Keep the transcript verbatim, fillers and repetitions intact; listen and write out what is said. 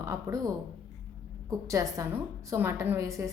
అప్పుడు కుక్ చేస్తాను. So mutton వేసేసి.